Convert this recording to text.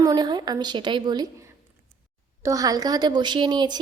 মনে হয় আমি সেটাই বলি। তো হালকা হাতে বসিয়ে নিয়েছি।